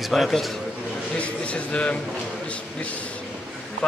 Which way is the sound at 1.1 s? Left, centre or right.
Left.